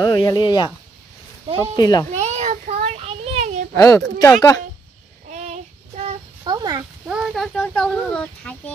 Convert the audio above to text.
Giờ đi giờ. Có pi lò. Cho con.